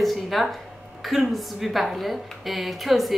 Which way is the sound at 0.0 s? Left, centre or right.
Centre.